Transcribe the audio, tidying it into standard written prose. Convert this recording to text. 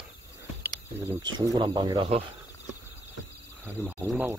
이게 좀 충분한 방이라서 아주 막 엉망으로.